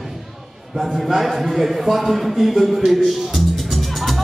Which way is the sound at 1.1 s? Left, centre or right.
Centre.